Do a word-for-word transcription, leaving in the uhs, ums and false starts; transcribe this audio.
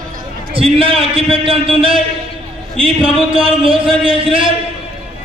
చిన్న అగ్గిపెట్టంతున్నాయి. ఈ ప్రభుత్వాలు మోసం చేసినాయి.